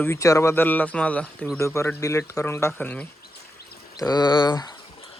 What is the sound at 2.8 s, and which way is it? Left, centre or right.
Speech, centre.